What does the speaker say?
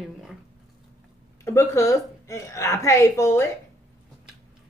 Anymore. Because I paid for it.